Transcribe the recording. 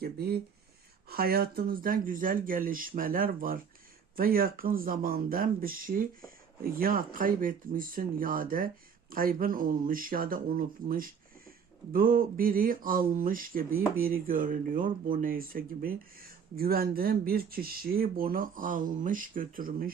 Gibi hayatınızdan güzel gelişmeler var ve yakın zamandan bir şey ya kaybetmişsin ya da kaybın olmuş ya da unutmuş. Bu biri almış gibi biri görünüyor. Bu neyse gibi güvendiğin bir kişi bunu almış götürmüş.